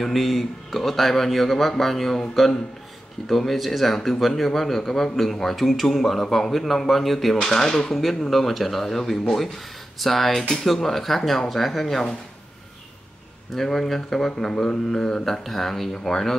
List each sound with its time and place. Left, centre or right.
0.0 s speech: centre
7.4 s speech: centre
7.9 s speech: centre
13.6 s speech: centre